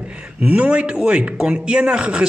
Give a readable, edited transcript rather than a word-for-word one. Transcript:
Nooit ooit kon enige